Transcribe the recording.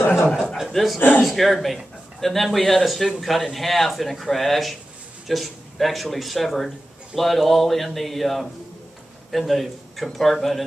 This scared me. And then we had a student cut in half in a crash, just actually severed, blood all in the compartment.